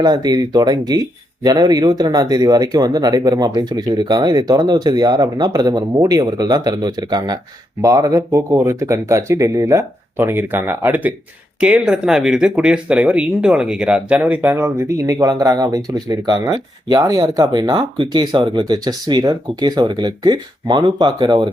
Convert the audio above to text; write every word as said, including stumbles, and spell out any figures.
தேதி தொடங்கி ஜனவரி இருபத்தி ரெண்டாம் தேதி வரைக்கும் வந்து நடைபெறும் அப்படின்னு சொல்லி சொல்லியிருக்காங்க. இதை திறந்து வச்சது யார் அப்படின்னா பிரதமர் மோடி அவர்கள் தான் திறந்து வச்சிருக்காங்க. பாரத போக்குவரத்து கண்காட்சி டெல்லியில தொடங்கியிருக்காங்க. அடுத்து கேல் ரத்னா விருது குடியரசுத் தலைவர் இன்று வழங்குகிறார். ஜனவரி பதினாலாம் தேதி இன்னைக்கு வழங்குறாங்க அப்படின்னு சொல்லி சொல்லியிருக்காங்க. யார் யாருக்கு அப்படின்னா குகேஷ் அவர்களுக்கு, செஸ் வீரர் குகேஷ் அவர்களுக்கு, மனு பாக்கர் அவர்களுக்கு.